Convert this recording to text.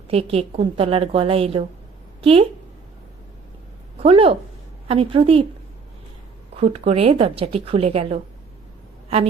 থেকে কুন্তলার গলা এলো, কে? খোলো, আমি প্রদীপ। খুট করে দরজাটি খুলে গেল। আমি।